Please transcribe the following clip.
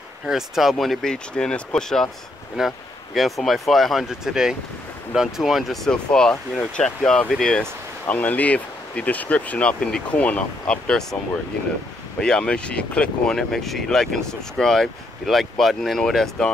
Here's Tub on the beach doing his push-ups, you know. Going for my 500 today. I've done 200 so far. You know, check y'all videos. I'm gonna leave the description up in the corner, up there somewhere, you know. But yeah, make sure you click on it. Make sure you like and subscribe. The like button and all that's down.